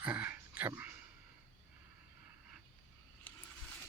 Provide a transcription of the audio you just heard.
ครับ